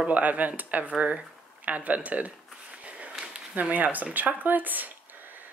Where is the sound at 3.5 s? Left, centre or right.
Right.